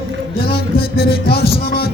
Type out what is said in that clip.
Gelen tekneleri karşılamak.